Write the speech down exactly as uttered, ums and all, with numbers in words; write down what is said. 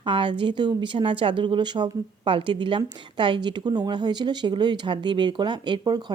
আর যেহেতু বিছানা চাদরগুলো সব পাল্টে দিলাম, তাই যেটুকু নোংরা হয়েছিল সেগুলোই ঝাড় দিয়ে বের করলাম। এরপর ঘর।